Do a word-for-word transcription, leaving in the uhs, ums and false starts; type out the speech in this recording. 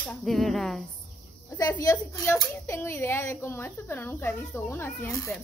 De veras. O sea, sí, yo sí, yo sí tengo idea de cómo esto, pero nunca he visto uno así en persona.